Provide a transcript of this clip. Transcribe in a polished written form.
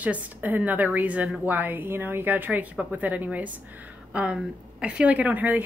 Just another reason why, you know, you gotta try to keep up with it anyways. I feel like I don't really